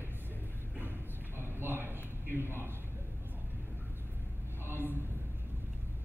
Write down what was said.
Lives, human lives.